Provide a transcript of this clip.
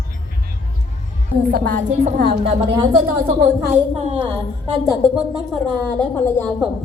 สมาชิกสภาองค์การบริหารส่วนจังหวัดสุโขทัยค่ะท่านจตุพจน์นคราและภรรยาของ